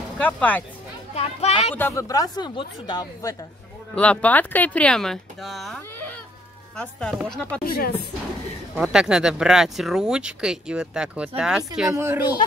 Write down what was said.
Копать. Копать. А куда выбрасываем? Вот сюда, в это. Лопаткой прямо? Да. Осторожно, подожди. Вот так надо брать ручкой и вот так вытаскивать.